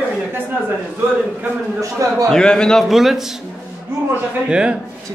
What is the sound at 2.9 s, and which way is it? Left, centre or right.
Speech, centre.